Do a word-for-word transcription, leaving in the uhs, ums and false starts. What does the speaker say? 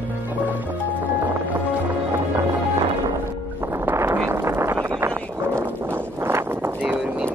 ദേ ഒരു മീൻ.